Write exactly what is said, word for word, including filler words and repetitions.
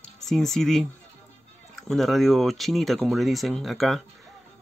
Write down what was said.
Sin C D, una radio chinita como le dicen acá.